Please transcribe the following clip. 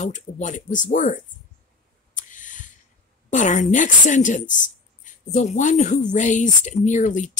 what it was worth. But our next sentence, the one who raised nearly